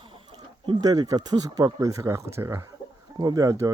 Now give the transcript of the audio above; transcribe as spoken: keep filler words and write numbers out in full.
힘드니까 투숙 받고 있어갖고 제가 몸이 안 좋아.